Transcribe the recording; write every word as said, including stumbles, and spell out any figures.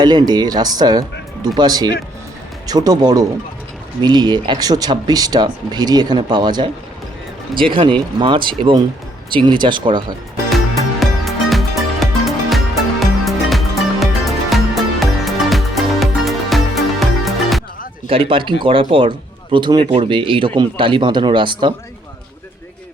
আইল্যান্ডে রাস্তার দুপাশে ছোট বড় মিলিয়ে একশো ছাব্বিশটা ভেড়ি এখানে পাওয়া যায়, যেখানে মাছ এবং চিংড়ি চাষ করা হয়। গাড়ি পার্কিং করার পর প্রথমে পড়বে এই রকম টালি বাঁধানো রাস্তা।